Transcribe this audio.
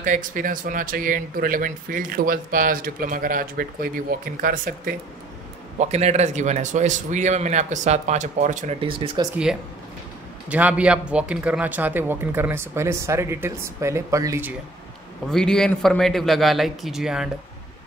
का एक्सपीरियंस होना चाहिए into relevant field, 12th pass, diploma, graduate कोई भी वॉक इन कर सकते। Walk in address given है। सो इस वीडियो में मैंने आपके साथ 5 अपॉर्चुनिटीज़ डिस्कस की है। जहाँ भी आप वॉक इन करना चाहते हैं, वॉक इन करने से पहले सारे डिटेल्स पहले पढ़ लीजिए। वीडियो इन्फॉर्मेटिव लगा लाइक कीजिए एंड।